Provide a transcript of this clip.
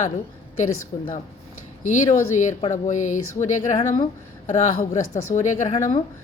తెలుసుకుందాం. ఈరోజు ఏర్పడబోయే ఈ సూర్యగ్రహణము రాహుగ్రస్త సూర్యగ్రహణము.